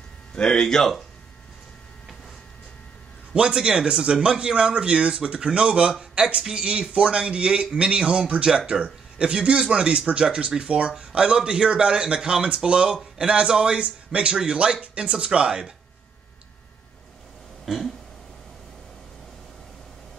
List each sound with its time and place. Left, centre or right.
0.3 s speech: centre
3.3 s speech: right
17.6 s a sound: centre